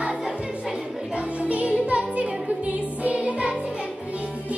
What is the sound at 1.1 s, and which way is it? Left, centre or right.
Music, right.